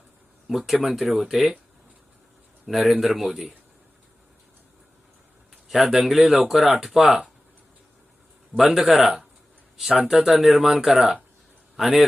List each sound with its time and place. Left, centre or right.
0.4 s speech: centre
2.7 s speech: centre
5.6 s a man's voice: centre
8.7 s speech: centre